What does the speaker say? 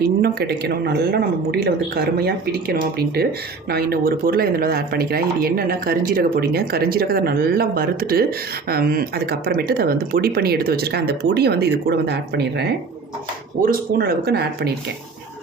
இன்னும் கிடைக்கணும், நல்லா நம்ம முடியில் வந்து கருமையாக பிடிக்கணும் அப்படின்ட்டு நான் இன்னும் ஒரு பொருளை இதில் வந்து ஆட் பண்ணிக்கிறேன். இது என்னென்னா கருஞ்சீரக பொடிங்க. கருஞ்சீரகத்தை நல்லா வறுத்துட்டு அதுக்கப்புறமேட்டு அதை வந்து பொடி பண்ணி எடுத்து வச்சுருக்கேன். அந்த பொடியை வந்து இது கூட வந்து ஆட் பண்ணிடுறேன். ஒரு ஸ்பூன் அளவுக்கு நான் ஆட் பண்ணியிருக்கேன்.